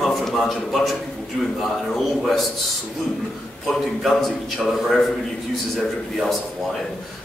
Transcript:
Have to imagine a bunch of people doing that in an Old West saloon, pointing guns at each other where everybody accuses everybody else of lying.